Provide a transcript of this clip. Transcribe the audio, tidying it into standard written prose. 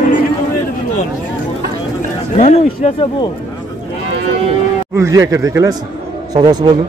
Mana ishlasa bu. Pulga kirdik, kelasiz. Savdosi bo'ldimi?